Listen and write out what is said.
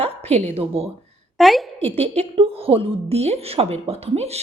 ফেলে দেবো। তাই এতে একটু হলুদ দিয়ে সবের প্রথমে।